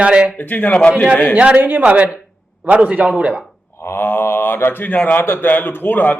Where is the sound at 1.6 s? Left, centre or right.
Right.